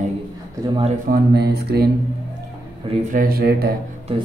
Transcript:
आएगी। तो जो हमारे फ़ोन में screen refresh rate है तो।